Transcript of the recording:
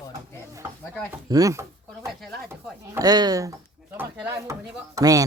บ่จ้อย หืม คนเอาแผ่นใช้ลายจะค่อย เออ เรามักใช้ลายหมู่นี้บ่ แม่น